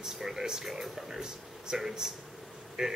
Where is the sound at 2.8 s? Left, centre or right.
Right.